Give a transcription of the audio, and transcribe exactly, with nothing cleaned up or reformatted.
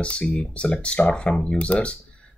See select star from users.